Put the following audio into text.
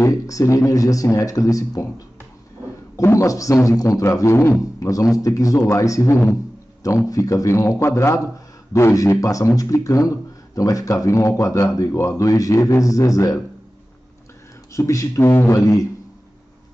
Que seria a energia cinética desse ponto. Como nós precisamos encontrar V1, nós vamos ter que isolar esse V1. Então fica V1 ao quadrado, 2G passa multiplicando, então vai ficar V1 ao quadrado igual a 2G vezes Z0. Substituindo ali